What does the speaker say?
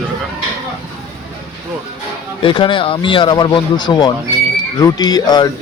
এখানে আমি আর আমার বন্ধু সুমন রুটি আর